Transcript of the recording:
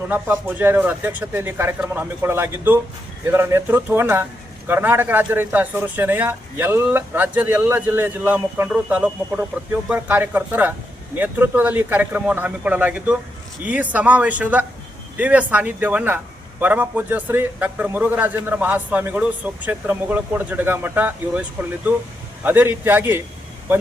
ಸೋನಪ್ಪ ಪೂಜಾರಿ ಅವರ ಅಧ್ಯಕ್ಷತೆಯಲ್ಲಿ ಕಾರ್ಯಕ್ರಮವನ್ನು ಹಮ್ಮಿಕೊಳ್ಳಲಾಗಿದ್ದು, ಇದರ ನೇತೃತ್ವವನ್ನು ಕರ್ನಾಟಕ ರಾಜ್ಯ ರೈತ ಹಸಿರು ಸೇನೆಯ ಎಲ್ಲ ರಾಜ್ಯದ ಎಲ್ಲ ಜಿಲ್ಲೆಯ ಜಿಲ್ಲಾ ಮುಖಂಡರು, ತಾಲೂಕು ಮುಖಂಡರು, ಪ್ರತಿಯೊಬ್ಬರ ಕಾರ್ಯಕರ್ತರ ನೇತೃತ್ವದಲ್ಲಿ ಈ ಕಾರ್ಯಕ್ರಮವನ್ನು ಹಮ್ಮಿಕೊಳ್ಳಲಾಗಿದ್ದು, ಈ ಸಮಾವೇಶದ ದಿವ್ಯ ಸಾನ್ನಿಧ್ಯವನ್ನು ಪರಮ ಪೂಜ್ಯ ಶ್ರೀ ಡಾಕ್ಟರ್ ಮುರುಘರಾಜೇಂದ್ರ ಮಹಾಸ್ವಾಮಿಗಳು, ಸುಕ್ಷೇತ್ರ ಮುಗಳಕೋಡ ಜಡಗಾಮಠ ಇವರು ವಹಿಸಿಕೊಳ್ಳಲಿದ್ದು, ಅದೇ ರೀತಿಯಾಗಿ.